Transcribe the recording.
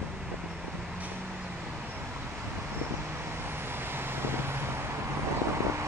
(no speech)